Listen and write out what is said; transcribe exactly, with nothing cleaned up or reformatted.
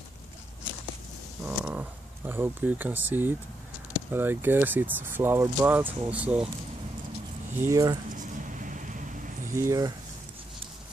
Uh, I hope you can see it, but I guess it's a flower bud also here, here.